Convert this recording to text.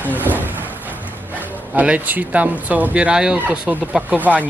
Ale ci tam, co obierają, to są dopakowani.